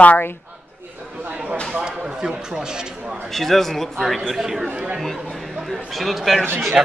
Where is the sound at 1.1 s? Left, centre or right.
Right.